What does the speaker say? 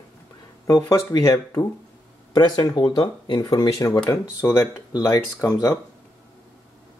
Now first we have to press and hold the information button so that lights comes up.